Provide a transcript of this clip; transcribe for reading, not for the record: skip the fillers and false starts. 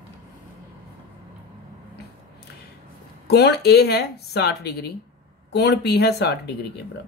कोण A है 60 degree, कोण P है 60 डिग्री के बराबर।